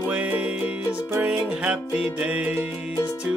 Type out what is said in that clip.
Ways, bring happy days to.